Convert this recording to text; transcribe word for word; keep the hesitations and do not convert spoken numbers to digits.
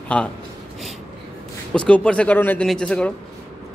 हाँ, उसके ऊपर से करो, नहीं तो नीचे से करो।